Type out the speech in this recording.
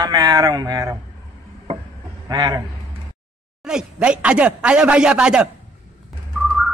मैं आ रहा हूँ, मैं आ रहा हूँ, मैं आ रहा हूँ। भाई, भाई, आ जाओ, आ जाओ भाई, आप आ जाओ।